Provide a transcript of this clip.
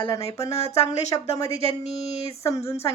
आला नाही. पण चांगल्या शब्दामध्ये ज्यांनी समजून.